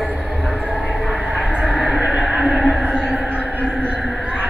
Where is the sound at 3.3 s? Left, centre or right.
Right.